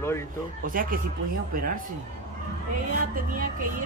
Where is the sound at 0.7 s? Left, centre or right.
Right.